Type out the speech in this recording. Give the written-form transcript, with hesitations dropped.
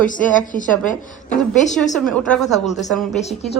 হয়েছে এক হিসাবে, কিন্তু বেশি হয়েছে আমি ওটার কথা বলতেছি, আমি বেশি কি।